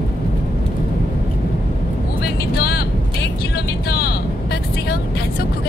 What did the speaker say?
500m 앞 100km. 박스형 단속 구간.